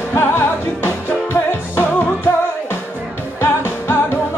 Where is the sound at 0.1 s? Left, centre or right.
Left.